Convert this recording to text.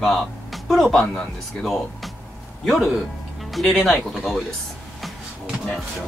がプロパンなんですけど、夜入れれないことが多いです。そうなんですよ。